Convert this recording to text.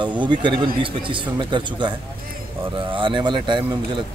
वो भी करीबन 20-25 फिल्में कर चुका है और आने वाले टाइम में मुझे लगता